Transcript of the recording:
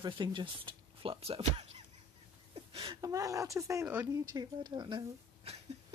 Everything just flops up. Am I allowed to say that on YouTube? I don't know.